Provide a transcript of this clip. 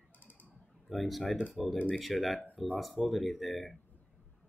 Go inside the folder, make sure that the last folder is there.